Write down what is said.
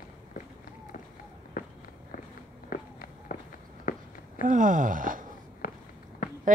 Ah.